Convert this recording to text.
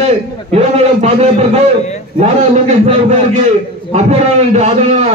యువగళం పాదయాత్రకు నారా లోకేష్ బాబు గారికి అపూర్వమైన ఆదరణ.